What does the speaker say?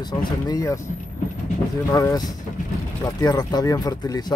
Son semillas. De una vez la tierra está bien fertilizada.